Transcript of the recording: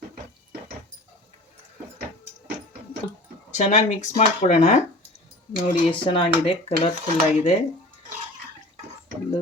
ಚೆನ್ನಾಗಿ ಮಿಕ್ಸ್ ಮಾಡ್ಕೊಳ್ಳೋಣ. ನೋಡಿ, ಎಷ್ಟು ಚೆನ್ನಾಗಿದೆ, ಕಲರ್ಫುಲ್ ಆಗಿದೆ.